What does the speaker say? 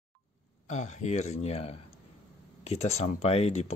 Akhirnya, kita sampai di